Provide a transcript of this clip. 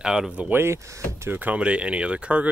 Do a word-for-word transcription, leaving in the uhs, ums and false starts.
Out of the way to accommodate any other cargo.